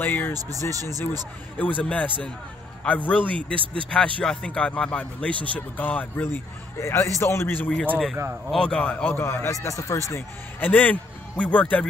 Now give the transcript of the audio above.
Players, positions. It was a mess, and I really, this past year, I think my relationship with God really, it's the only reason we're here today. All God, all God, all God. That's the first thing. And then we worked every